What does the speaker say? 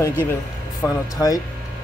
And give it a final tight.